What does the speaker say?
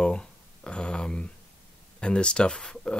And this stuff